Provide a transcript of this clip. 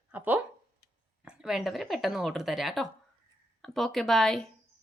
അപ്പോൾ വേണ്ടവർ പെട്ടെന്ന് ഓർഡർ തരാം കേട്ടോ. അപ്പോൾ ഓക്കെ, ബൈ.